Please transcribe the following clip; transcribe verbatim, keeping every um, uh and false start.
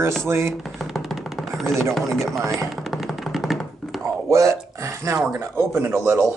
I really don't want to get my all wet. Now we're gonna open it a little.